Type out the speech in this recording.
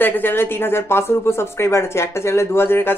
একটা চ্যানেলে 3500-র উপর সাবস্ক্রাইবার আছে, একটা চ্যানেলে 2000-এর কাছে।